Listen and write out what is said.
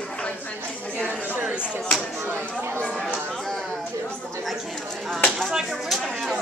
I can't. It's like a rhythm.